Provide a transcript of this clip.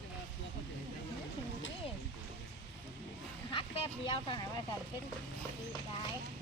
หักแป๊บเดียวเท่านั้นว่าสั่นเป็นปีได้